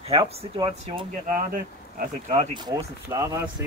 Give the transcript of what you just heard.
Herbstsituation gerade. Also gerade die großen Flavas.